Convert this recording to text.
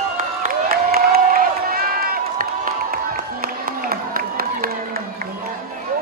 Serrano. Ito si Serrano. Wala.